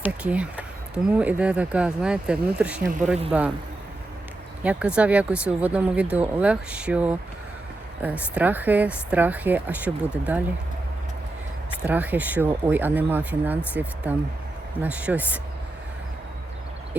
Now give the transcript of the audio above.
Такі. Тому іде така, знаєте, внутрішня боротьба. Як казав якось в одному відео Олег, що страхи, страхи, а що буде далі? Страхи, що ой, а нема фінансів там на щось.